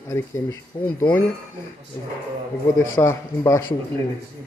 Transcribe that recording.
Ariquemes, Rondônia. Eu vou deixar embaixo o